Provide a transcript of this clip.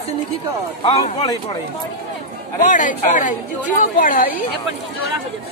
हाँ, बढ़ी बढ़ी। बढ़ई बढ़ई, जो बढ़ई।